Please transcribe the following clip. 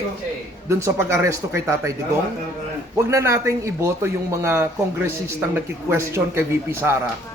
Doon sa pag-aresto kay Tatay Digong. Huwag na nating iboto yung mga kongresistang nagki-question kay VP Sara.